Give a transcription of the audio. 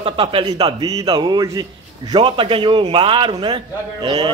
Tá feliz da vida hoje. Jota ganhou um aro, né? Já ganhou.